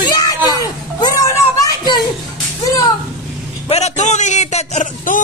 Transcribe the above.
Pero no, vaya. Pero tú dijiste, tú.